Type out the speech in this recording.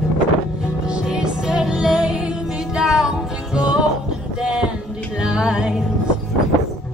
She said, lay me down in golden dandelions.